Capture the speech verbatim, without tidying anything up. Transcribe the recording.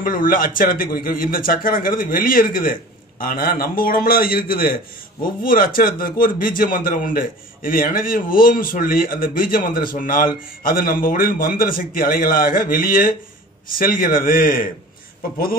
உள்ள அச்சரத்தை குறிக்கும். இந்த சக்கரங்கிறது வெளியே இருக்குது, ஆனால் நம்ம உடம்புல இருக்குது. ஒவ்வொரு அச்சரத்துக்கும் ஒரு பீஜ மந்திரம் உண்டு. இது எனவே ஓம் சொல்லி அந்த பீஜ மந்திரம் சொன்னால் அது நம்ம உடலில் மந்திர சக்தி அலைகளாக வெளியே செல்கிறது. இப்போ பொதுவாக.